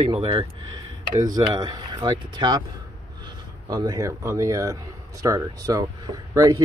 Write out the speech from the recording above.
Signal there is I like to tap on the starter. So right here.